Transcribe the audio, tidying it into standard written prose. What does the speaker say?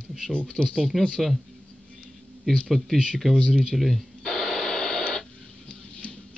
Так что кто столкнется из подписчиков и зрителей.